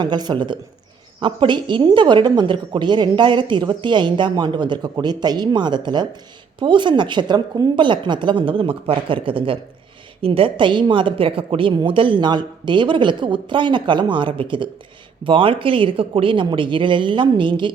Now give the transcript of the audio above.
சொல்லுது. அப்படி இந்த வருடம் வந்திருக்கக்கூடிய 2025ஆம் ஆண்டு வந்திருக்கக்கூடிய தை மாதத்தில் பூச நட்சத்திரம் கும்ப லக்னத்தில் வந்து நமக்கு பிறக்க இருக்குதுங்க. இந்த தை மாதம் பிறக்கக்கூடிய முதல் நாள் தேவர்களுக்கு உத்தராயண காலம் ஆரம்பிக்குது. வாழ்க்கையில் இருக்கக்கூடிய நம்முடைய இருளெல்லாம் நீங்கி